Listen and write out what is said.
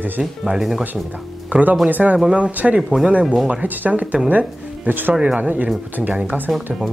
듯이 말리는 것입니다. 그러다 보니 생각해보면 체리 본연의 무언가를 해치지 않기 때문에 내추럴이라는 이름이 붙은 게 아닌가 생각도 해봅니다.